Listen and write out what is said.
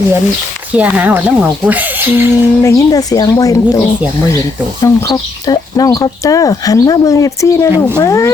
เหรียญเคลียร์หาหอดน้ำเหงากล้วย ได้ยินแต่เสียงบ่เห็น มี ตัว แต่เสียงบ่เห็นตัว น้องคอปเตอร์ น้องคอปเตอร์ หันมาเบิ่ง FC นะลูกมา